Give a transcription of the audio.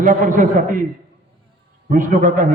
जिल्हा परिषदसाठी विष्णू काका.